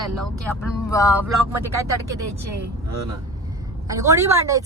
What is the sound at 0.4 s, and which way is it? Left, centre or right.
Speech, centre.